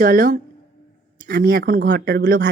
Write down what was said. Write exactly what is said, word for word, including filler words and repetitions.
চলো, আমি এখন ঘরটারগুলো।